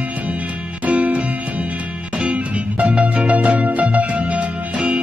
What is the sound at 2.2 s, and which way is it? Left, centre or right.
Music, right.